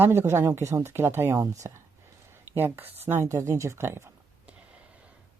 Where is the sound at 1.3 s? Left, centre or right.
Right.